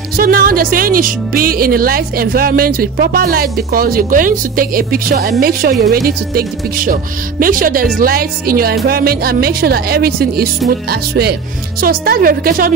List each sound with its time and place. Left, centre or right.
0.1 s speech: right